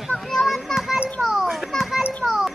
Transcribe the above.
Pacquiao, ang tagal mo! Tagal mo!